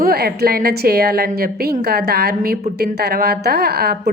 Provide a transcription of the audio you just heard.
ఎట్లయినా చేయాలని చెప్పి. ఇంకా ధార్మి పుట్టిన తర్వాత అప్పుడు.